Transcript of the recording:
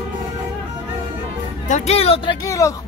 Tranquilo, tranquilo.